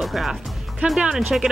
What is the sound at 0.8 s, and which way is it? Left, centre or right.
Speech, centre.